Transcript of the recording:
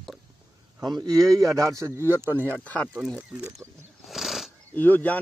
हम यही आधार से जियत नहीं है, खात नहीं है, पियत नहीं है। इहो जान।